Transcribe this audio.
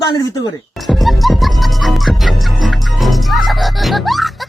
পানির ভিতর করে।